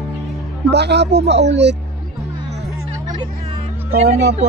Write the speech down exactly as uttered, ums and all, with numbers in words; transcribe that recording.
Baka po maulit. Oo nga po.